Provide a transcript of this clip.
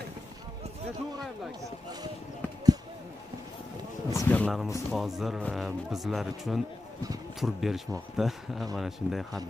Askarlarimiz hozir bizlar uchun turib berishmoqda. Mana shunday.